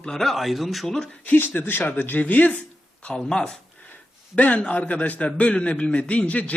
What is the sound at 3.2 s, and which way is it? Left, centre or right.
Speech, centre.